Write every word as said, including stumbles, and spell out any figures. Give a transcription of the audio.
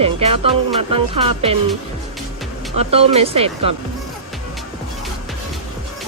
สียงแก้วต้องมาตั้งค่าเป็น Auto Message ก่อน